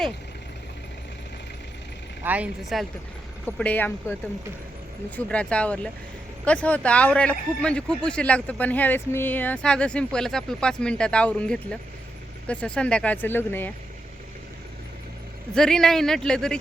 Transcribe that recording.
आईंचं चालतं कपडे अमकं तमकं. मी शुभ्राचं आवरलं. कसं होतं, आवरायला खूप म्हणजे खूप उशीर लागतो, पण ह्यावेळेस मी साधं सिम्पलच आपलं 5 मिनिटात आवरून घेतलं. कसं संध्याकाळचं लग्न आहे, जरी नाही नटलं तरी.